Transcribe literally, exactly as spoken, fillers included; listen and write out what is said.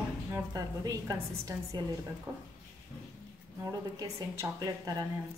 ನೋಡ್ತಾ ಇರ್ಬೋದು, ಈ ಕನ್ಸಿಸ್ಟೆನ್ಸಿಯಲ್ಲಿರಬೇಕು. ನೋಡೋದಕ್ಕೆ ಸೇಮ್ ಚಾಕ್ಲೇಟ್ ಥರನೇ.